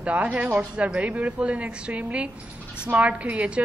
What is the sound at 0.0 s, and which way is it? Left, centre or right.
A woman's voice, right.